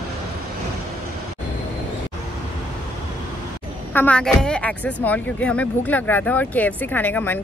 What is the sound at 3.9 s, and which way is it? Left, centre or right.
A woman's voice, centre.